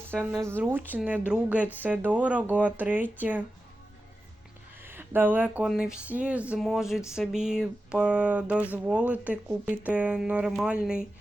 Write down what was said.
Це незручне, друге, це дорого, а третє, далеко не всі зможуть собі дозволити купити нормальний.